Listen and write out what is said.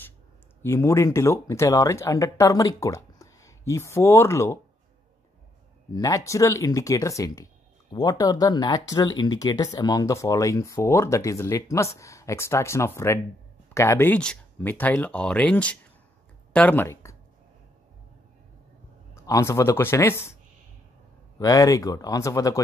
ఈ మూడింటిలో methyl orange and turmeric కూడా, ఈ ఫోర్లో natural indicators ఏంటి? What are the natural indicators among the following four? That is litmus, extraction of red cabbage, methyl orange, turmeric. Answer for the question is very good. Answer for the question.